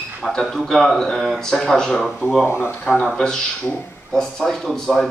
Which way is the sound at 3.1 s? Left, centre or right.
Centre.